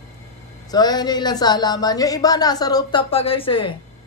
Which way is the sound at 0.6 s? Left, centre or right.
Centre.